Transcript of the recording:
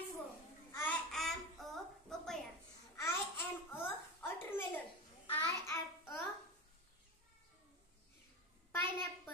Mango. I am a papaya. I am a watermelon. I am a pineapple.